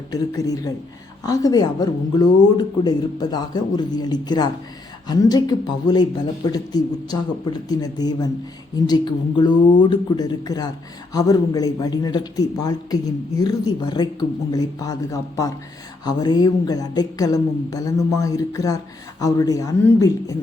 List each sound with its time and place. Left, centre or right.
0.1 s speech: centre